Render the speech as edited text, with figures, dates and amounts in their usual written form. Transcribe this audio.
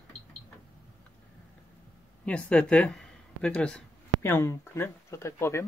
Niestety, wykres piękny, że tak powiem.